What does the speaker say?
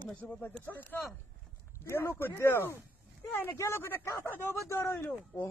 গেল কই দেও? এনে গেল কই? কাঁচা দেব দৌড় হইলো।